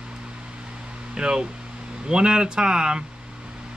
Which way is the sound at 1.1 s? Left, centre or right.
Right.